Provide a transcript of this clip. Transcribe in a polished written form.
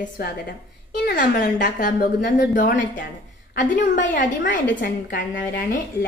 സ്വാഗതം. ഇന്ന് നമ്മൾ ഉണ്ടാക്കാൻ പോകുന്നത് ഡോണറ്റ് ആണ്. അതിനു മുമ്പായി ആദ്യമായി എന്റെ ചാനൽ കാണുന്നവരാണ്.